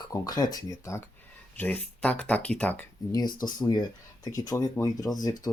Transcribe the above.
Konkretnie, tak? Że jest tak, tak i tak. Nie stosuje taki człowiek, moi drodzy, który